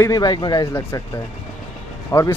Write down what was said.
कोई भी बाइक में गाइस लग सकता है। और भी।